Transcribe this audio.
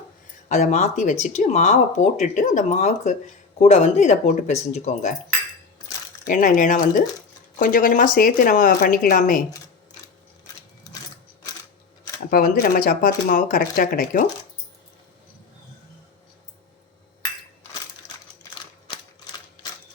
அதை மாற்றி வச்சுட்டு மாவை போட்டுட்டு அந்த மாவுக்கு கூட வந்து இதை போட்டு பிசைஞ்சுக்கோங்க. ஏன்னா இல்லைன்னா வந்து கொஞ்சம் கொஞ்சமாக சேர்த்து நம்ம பண்ணிக்கலாமே. அப்போ வந்து நம்ம சப்பாத்தி மாவு கரெக்டாக கிடைக்கும்.